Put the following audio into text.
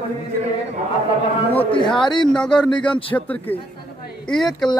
मोतिहारी नगर निगम क्षेत्र के 1।